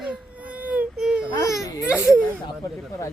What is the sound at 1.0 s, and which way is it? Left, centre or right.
Speech, centre.